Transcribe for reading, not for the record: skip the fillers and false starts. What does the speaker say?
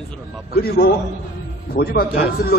그리고 표지판 단술로.